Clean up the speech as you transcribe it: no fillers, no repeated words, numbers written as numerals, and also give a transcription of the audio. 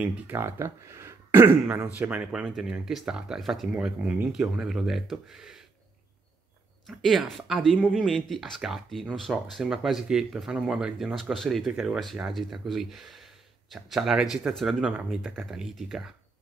Dimenticata, ma non c'è mai probabilmente neanche stata, infatti muore come un minchione, ve l'ho detto, e ha dei movimenti a scatti, non so, sembra quasi che per farlo muovere di una scossa elettrica allora si agita così, c'ha la recitazione di una marmitta catalitica.